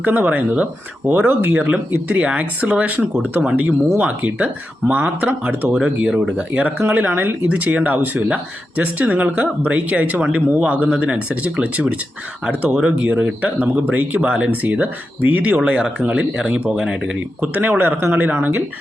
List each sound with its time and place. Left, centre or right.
0.0 s speech: right; by 6.1 s centre
6.3 s speech: right
7.4 s speech: centre